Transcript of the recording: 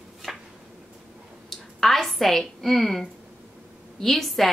I say N. You say.